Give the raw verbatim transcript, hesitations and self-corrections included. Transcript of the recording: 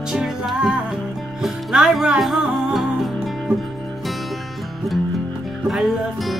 You like night ride home. I love the